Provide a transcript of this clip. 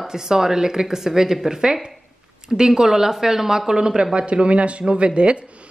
Soarele, cred că se vede perfect. Dincolo la fel, numai acolo nu prea bate lumina și nu vedeți.